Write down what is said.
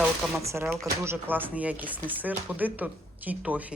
Моцарелка, дуже класний якісний сир. Куди тут тій тофі?